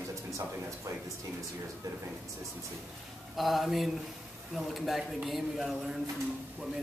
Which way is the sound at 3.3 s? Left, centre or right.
Centre.